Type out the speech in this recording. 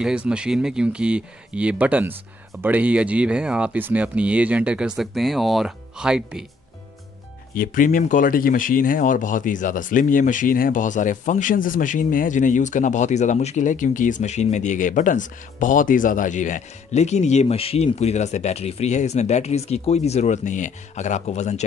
है इस मशीन में, क्योंकि ये बटन्स बड़े ही अजीब हैं। आप इसमें अपनी एज एंटर कर सकते हैं और हाइट भी। ये प्रीमियम क्वालिटी की मशीन है और बहुत ही ज़्यादा स्लिम ये मशीन है। बहुत सारे फंक्शंस इस मशीन में हैं जिन्हें यूज़ करना बहुत ही ज़्यादा मुश्किल है, क्योंकि इस मशीन में दिए गए बटन्स बहुत ही ज़्यादा अजीब हैं। लेकिन ये मशीन पूरी तरह से बैटरी फ्री है, इसमें बैटरीज की कोई भी ज़रूरत नहीं है। अगर आपको वज़न